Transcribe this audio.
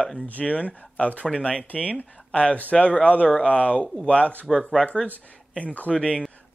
In June of 2019. I have several other Waxwork records, including